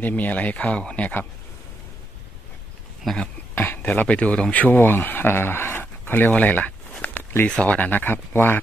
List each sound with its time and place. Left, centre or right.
0.0 s speech: left
3.1 s speech: centre
3.5 s speech: left
5.0 s a sound: left
7.4 s speech: left